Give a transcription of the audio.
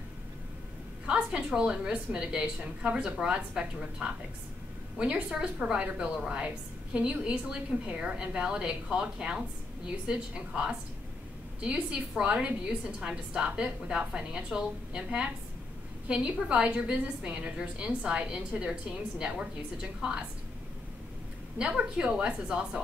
Cost control and risk mitigation covers a broad spectrum of topics. When your service provider bill arrives, can you easily compare and validate call counts, usage, and cost? Do you see fraud and abuse in time to stop it without financial impacts? Can you provide your business managers insight into their team's network usage and cost? Network QoS is also